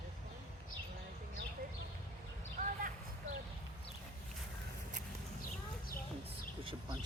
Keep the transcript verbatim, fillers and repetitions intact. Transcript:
This one? You want anything else, April? Oh, that's good. Squish a bunch.